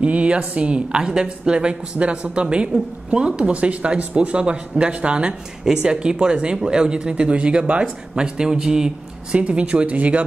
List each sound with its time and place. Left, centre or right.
0.0 s speech: right